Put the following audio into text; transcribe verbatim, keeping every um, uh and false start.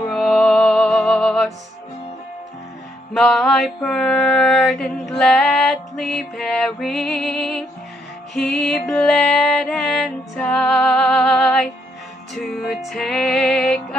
Cross. My burden gladly bearing, he bled and died to take.